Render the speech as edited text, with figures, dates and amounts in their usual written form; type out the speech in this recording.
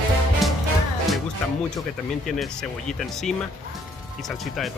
Me gusta mucho que también tiene cebollita encima y salsita de